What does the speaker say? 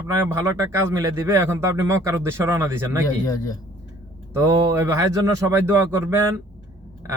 আপনাকে ভালো একটা কাজ মিলে দিবে। এখন তো আপনি মক্কার উদ্দেশ্যে রওনা দিয়েছেন নাকি? জি জি। তো এই ভাইয়ের জন্য সবাই দোয়া করবেন।